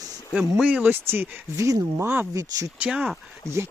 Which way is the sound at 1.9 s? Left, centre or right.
Right.